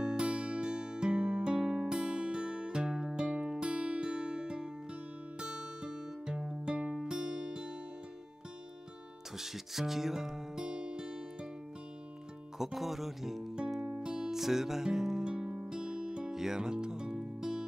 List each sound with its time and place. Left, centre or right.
0.2 s music: right
9.4 s speech: centre
10.7 s music: right
12.5 s speech: centre
13.9 s music: centre